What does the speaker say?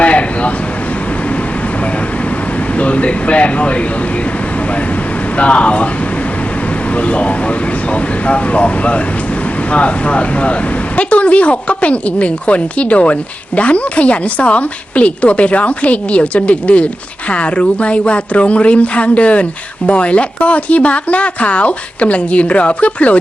ป้งเนาะ ทำไมนะ โดนเด็กแป้งเข้าไปอีกแล้วเมื่อกี้ ทำไม ด่าวะ โดนหลอกเมื่อกี้ช็อกเลย ถ้าหลอกเลย พลาดพลาดพลาด ไอตูน V6 ก็เป็นอีกหนึ่งคนที่โดน ดันขยันซ้อม ปลีกตัวไปร้องเพลงเดี่ยวจนดึกดื่น หารู้ไหมว่าตรงริมทางเดิน บอยและก็ที่มาร์กหน้าขาวกำลังยืนรอเพื่อโผล่